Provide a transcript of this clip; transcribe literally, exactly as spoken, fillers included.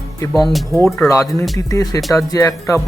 এবং ভোট রাজনীতিতে সেটার যে একটা।